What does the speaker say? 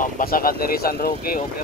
Basa ka diri San Roque, okay.